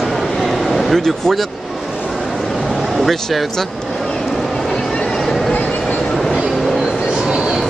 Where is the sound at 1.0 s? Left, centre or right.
Centre.